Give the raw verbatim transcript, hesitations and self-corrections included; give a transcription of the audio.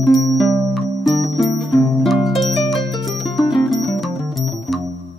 (no speech)